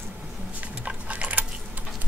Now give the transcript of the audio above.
(no speech)